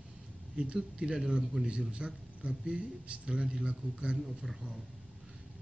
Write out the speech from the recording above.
Itu tidak dalam kondisi rusak, tapi setelah dilakukan overhaul.